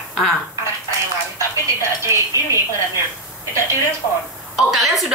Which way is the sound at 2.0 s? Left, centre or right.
Right.